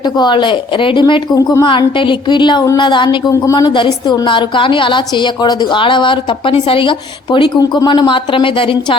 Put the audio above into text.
పెట్టుకోవాలి. రెడీమేడ్ కుంకుమ అంటే లిక్విడ్లో ఉన్న దాన్ని కుంకుమను ధరిస్తూ ఉన్నారు. కానీ అలా చేయకూడదు. ఆడవారు తప్పనిసరిగా పొడి కుంకుమను మాత్రమే ధరించాలి.